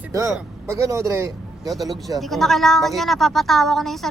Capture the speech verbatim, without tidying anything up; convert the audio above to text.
Yeah, pag ano, Dre, kaya tulog siya. Hindi ko na kailangan Bakit? yan. Napapatawa ko na yung sarili.